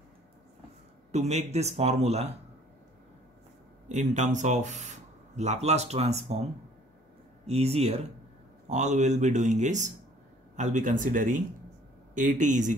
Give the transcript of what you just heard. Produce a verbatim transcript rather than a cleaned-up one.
To make this formula in terms of Laplace transform easier, all we will be doing is I'll be considering A T is